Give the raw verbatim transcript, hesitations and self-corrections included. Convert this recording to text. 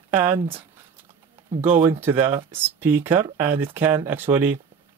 and going to the speaker, and it can actually.